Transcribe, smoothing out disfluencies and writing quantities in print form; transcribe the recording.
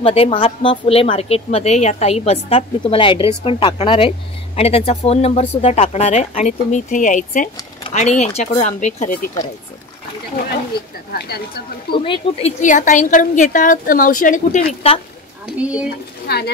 मध्ये महात्मा फुले मार्केटमध्ये या ताई बसतात. मी तुम्हाला ॲड्रेस पण टाकणार आहे आणि त्यांचा फोन नंबर सुद्धा टाकणार आहे आणि तुम्ही इथे यायचे आणि यांच्याकडून आंबे खरेदी करायचे. आमच्याकडून आणि विकतात. हा, त्यांचं पण. तुम्ही कुठे इथे या ताईंकडून घेता मावशी आणि कुठे विकता? आम्ही.